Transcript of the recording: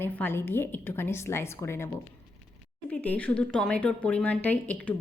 ফালি দিয়ে একটুখানি স্লাইস করে নেব। রেসিপিতে শুধু টমেটোর পরিমাণটাই একটু।